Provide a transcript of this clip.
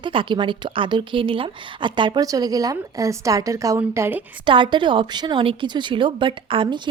কাকিমার একটু আদর খেয়ে নিলাম আর তারপর চলে গেলাম স্টার্টার কাউন্টারে। স্টার্টারে অপশান অনেক কিছু ছিল, বাট আমি